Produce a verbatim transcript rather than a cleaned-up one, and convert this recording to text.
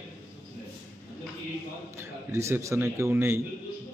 রিসেপশানে কেউ নেই।